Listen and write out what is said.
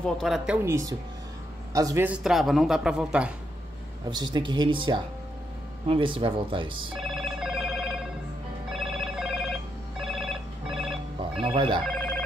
Voltar até o início. Às vezes trava, não dá pra voltar. Aí vocês têm que reiniciar. Vamos ver se vai voltar isso. Ó, não vai dar.